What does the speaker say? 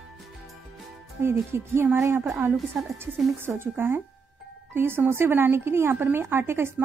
और ये देखिए घी हमारे यहाँ पर आलू के साथ अच्छे से मिक्स हो चुका है। तो ये समोसे बनाने के लिए यहाँ पर मैं आटे का इस्तेमाल